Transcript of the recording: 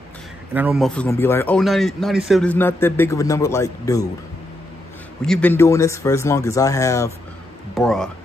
And I know motherfuckers gonna be like, oh, 97 is not that big of a number. Like, dude, when you've been doing this for as long as I have, bruh.